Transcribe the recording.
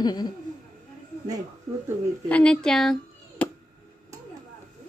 ね、ずっと見て。はなちゃん。